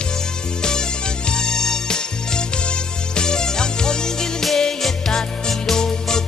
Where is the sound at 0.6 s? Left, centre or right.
Centre.